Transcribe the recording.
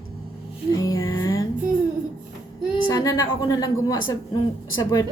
Ayan. Sana na ako na lang gumawa sa birthday.